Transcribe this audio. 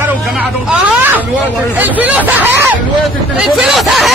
اهو الفلوس اهي، الفلوس اهي.